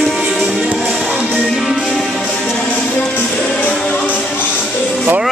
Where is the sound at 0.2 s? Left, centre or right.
Centre.